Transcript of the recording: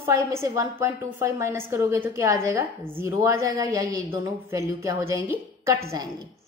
में से 1.25 माइनस करोगे तो क्या आ जाएगा, 0 आ जाएगा, या ये दोनों वैल्यू क्या हो जाएंगी, कट जाएंगी।